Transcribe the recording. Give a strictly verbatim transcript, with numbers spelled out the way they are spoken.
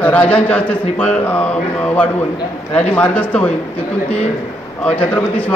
राजांच्या हस्ते श्रीफळ वाढवून रॅली मार्गस्थ होईल. तिथून ती छत्रपती शिवा.